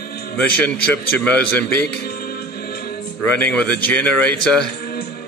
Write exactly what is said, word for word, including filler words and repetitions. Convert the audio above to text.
Mission trip to Mozambique, running with a generator.